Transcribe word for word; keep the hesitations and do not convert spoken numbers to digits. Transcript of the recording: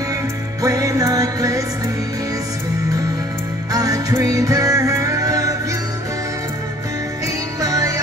When I gladly I dream of you in my.